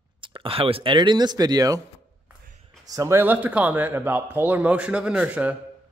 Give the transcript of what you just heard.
I was editing this video. Somebody left a comment about polar motion of inertia.